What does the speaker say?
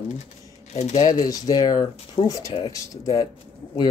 And that is their proof text that we